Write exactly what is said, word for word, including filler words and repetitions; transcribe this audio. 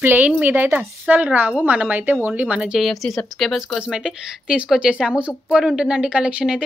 Plain మీద అయితే అస్సలు రావు. మనమైతే ఓన్లీ మన జేఎఫ్సి సబ్స్క్రైబర్స్ కోసం అయితే తీసుకొచ్చేసాము. సూపర్ ఉంటుందండి కలెక్షన్ అయితే.